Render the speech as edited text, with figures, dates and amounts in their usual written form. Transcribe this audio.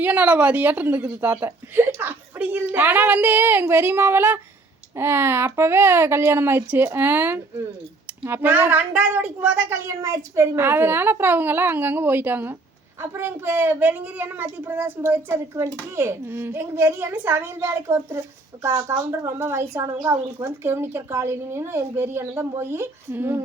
சுயநலவாதியாட்டம் இருந்துக்குது தாத்தா. அப்படி இல்லை. ஆனால் வந்து எங்கள் பெரியம்மாவெல்லாம் அப்போவே கல்யாணம் ஆயிடுச்சு. அப்போ நான் ரெண்டாவது படிக்கும் போதே கல்யாணம் ஆயிடுச்சு பெரியம்மா. அதனால அப்புறம் அவங்கெல்லாம் அங்கங்கே போயிட்டாங்க. அப்புறம் எங்க வெலிங்கிரி என்ன மத்திய பிரதேசம் போயிடுச்சு இருக்கு வண்டிக்கு. எங்க பெரிய அண்ணன் சமையல் வேலைக்கு ஒருத்தர் கவுண்டர் ரொம்ப வயசானவங்க, அவங்களுக்கு வந்து கவனிக்கிற காலையிலன்னு எங்க பெரிய அண்ணன் தான் போய் 3.